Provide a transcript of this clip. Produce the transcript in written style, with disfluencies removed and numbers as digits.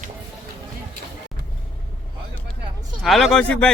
હાલો Kaushikbhai.